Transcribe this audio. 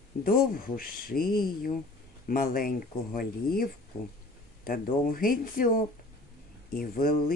Довгу шию, маленьку голівку та довгий дзьоб і велику.